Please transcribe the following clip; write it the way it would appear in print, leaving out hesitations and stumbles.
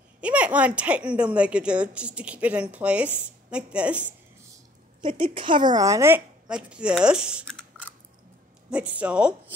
You might want to tighten the ligature just to keep it in place, like this. Put the cover on it, like this, like so.